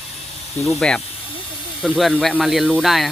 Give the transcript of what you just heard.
มีรูปแบบ เพื่อนๆแวะมาเรียนรู้ได้นะ